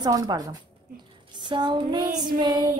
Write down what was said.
Sound పాడదాం. Sound is made.